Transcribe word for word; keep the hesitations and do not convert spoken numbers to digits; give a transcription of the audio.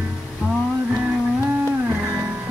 Oh, there were.